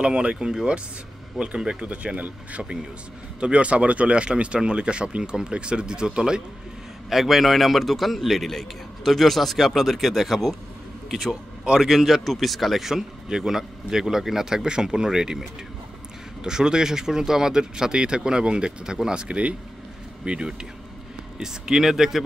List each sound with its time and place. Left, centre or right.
0.0 s speech: centre
3.3 s speech: right
7.1 s a man's voice: centre
16.4 s speech: centre